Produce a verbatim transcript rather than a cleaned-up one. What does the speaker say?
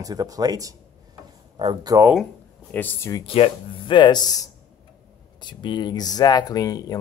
To the plate. Our goal is to get this to be exactly in